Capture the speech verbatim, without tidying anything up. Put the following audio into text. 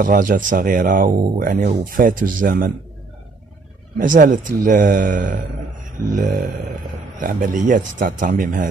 دراجات صغيرة ويعني وفاتوا الزمن. ما زالت العمليات تاع الترميم. هذه.